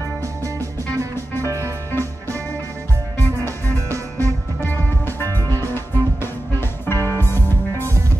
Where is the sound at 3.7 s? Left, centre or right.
Right.